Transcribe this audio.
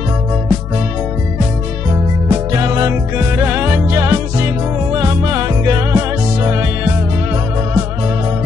Dalam keranjang si buah mangga sayang.